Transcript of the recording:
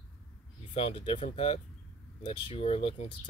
You found a different path that you are looking to